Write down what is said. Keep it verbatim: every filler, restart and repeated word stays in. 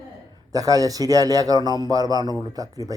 দেখা যায় সিরিয়ালে এগারো নম্বর বারো নম্বর চাকরি পাই।